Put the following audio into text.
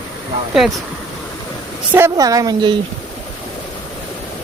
तेच सेफ जागा आहे म्हणजे ही.